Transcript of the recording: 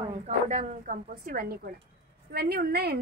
Cow dung compost ఇవన్నీ కూడా ఇవన్నీ ఉన్నాయండి.